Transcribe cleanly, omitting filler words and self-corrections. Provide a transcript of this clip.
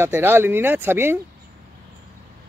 Laterales ni nada, está bien.